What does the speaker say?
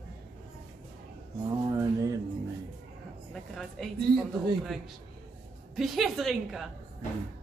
Oh, nee, nee. Lekker uit eten Bier van de drinken. opbrengst. Bier drinken.